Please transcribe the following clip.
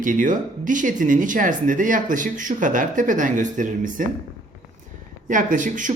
Geliyor. Diş etinin içerisinde de yaklaşık şu kadar, tepeden gösterir misin? Yaklaşık şu